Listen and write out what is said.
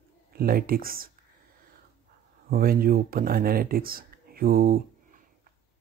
When you open analytics, you